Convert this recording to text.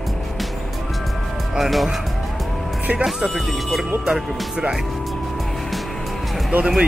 怪我した時にこれ持って歩くの辛い。どうでもいい。